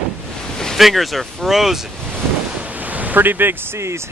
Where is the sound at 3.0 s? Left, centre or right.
Right.